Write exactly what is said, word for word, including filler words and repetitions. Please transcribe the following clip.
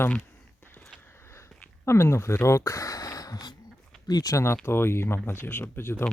Mamy nowy rok. Liczę na to i mam nadzieję, że będzie dobrze.